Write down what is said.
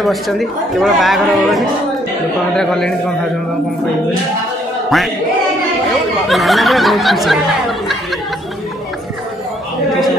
ବସିଛନ୍ତି, କେବଳ ବାହାଘର ହବ ବୋଲି। ଲୋପାମୁଦ୍ରା ଗଲେଣି, କ'ଣ ଭାଉଜଙ୍କ କ'ଣ କହିବେ? ନନା ପୁରା ବହୁତ ଖୁସି। ଏଠି ସବୁ।